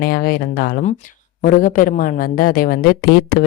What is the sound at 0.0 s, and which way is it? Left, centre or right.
Speech, left.